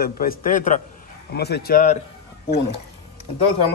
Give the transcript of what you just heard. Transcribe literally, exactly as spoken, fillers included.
De pez tetra. Vamos a echar uno. Entonces vamos